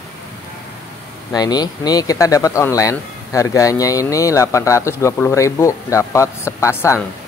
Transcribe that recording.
Nah, ini kita dapat online. Harganya ini 820.000, dapat sepasang.